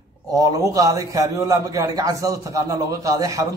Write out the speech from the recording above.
Oo lagu qaaday kaariola ama gaari gacan sidaad u taqaana looga qaaday xarun.